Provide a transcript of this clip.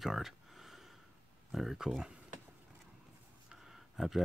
Card. Very cool. Happy to